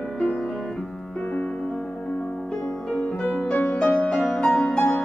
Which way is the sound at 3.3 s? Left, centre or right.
Left.